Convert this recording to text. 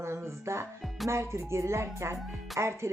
Alanınızda Merkür gerilerken ertele.